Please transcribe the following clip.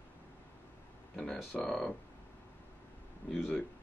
And that's music.